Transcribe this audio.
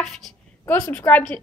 Go subscribe to.